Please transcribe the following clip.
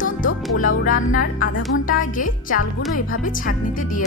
তো পোলাও রান্নার আধা ঘন্টা আগে চালগুলো এভাবে ছাঁকনিতে দিয়ে।